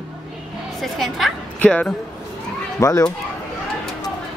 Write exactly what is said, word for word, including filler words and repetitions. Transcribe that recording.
Vocês querem entrar? Quero. Valeu.